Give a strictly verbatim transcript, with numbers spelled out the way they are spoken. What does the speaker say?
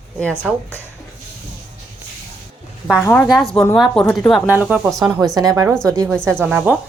এয়া চাওক, বাঁহৰ গাজ বনোৱা পদ্ধতিটো আপোনালোকৰ পচন্দ হৈছেনে বাৰু? যদি হৈছে জনাব।